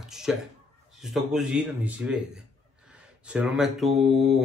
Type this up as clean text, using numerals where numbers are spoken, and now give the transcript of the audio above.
Cioè, se sto così non mi si vede. Se lo metto.